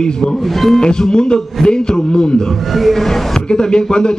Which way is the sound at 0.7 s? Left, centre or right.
Left.